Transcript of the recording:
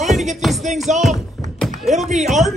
Trying to get these things off. It'll be Arden.